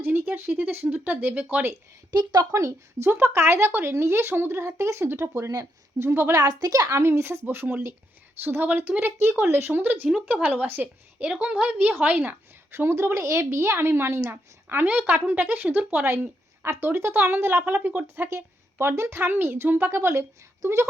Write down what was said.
ঝিনুকের স্মৃতিতে সিঁদুরটা দেবে করে, ঠিক তখনই ঝুম্পা কায়দা করে নিজেই সমুদ্রের হাত থেকে সিঁদুরটা পরে নেয়। ঝুম্পা বলে, আজ থেকে আমি মিসেস বসু মল্লিক। সুধা বলে, তুমি এটা কী করলে? সমুদ্র ঝিনুককে ভালোবাসে, এরকমভাবে বিয়ে হয় না। সমুদ্র বলে, এ বিয়ে আমি মানি না, আমি ওই কার্টুনটাকে সিঁদুর পরাইনি। আর তরিতা তো আনন্দে লাফালাফি করতে থাকে। পরদিন ঠাম্মি ঝুম্পাকে বলে, তুমি যখন